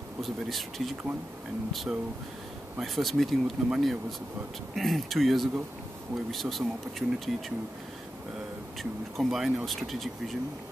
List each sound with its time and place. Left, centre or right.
0.2 s speech: centre
9.1 s speech: centre